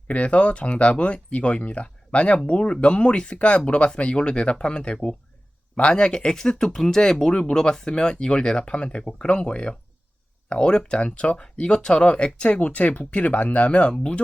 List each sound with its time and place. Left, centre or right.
0.1 s speech: left